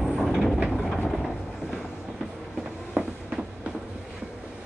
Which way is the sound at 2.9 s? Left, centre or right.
Right.